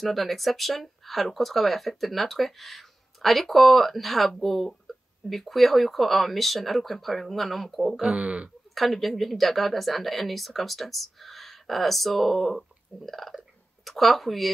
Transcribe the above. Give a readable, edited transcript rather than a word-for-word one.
Not an exception, hari uko twabaye affected natwe, ariko ntabwo bikuyeho yuko our mission ari uku empowering umwana w'umukobwa, kandi ibyo ngibyo ntibyagahagaze under any circumstance. So twahuye.